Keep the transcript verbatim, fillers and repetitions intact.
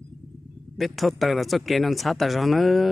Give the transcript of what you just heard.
Biết thâu tờ là cho cái nó sát ta rồi nữa.